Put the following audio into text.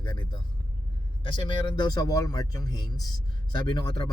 Ganito. Kasi meron daw sa Walmart yung Hanes. Sabi nung katrabaho.